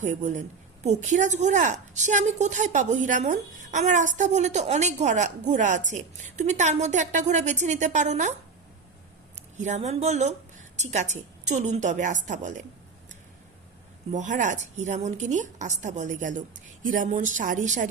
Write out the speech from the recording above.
হয়ে বললেন, পক্ষীরাজ ঘোড়া সে আমি কোথায় পাবো হীরামন? আমার আস্থা বলে তো অনেক ঘোড়া আছে, তুমি তার মধ্যে একটা ঘোড়া বেছে নিতে পারো না? হীরামন বলল, ঠিক আছে, চলুন তবে আস্থা বলে। মহারাজ হীরামনকে নিয়ে আস্থা বলে গেল। হীরামন সারি সারি।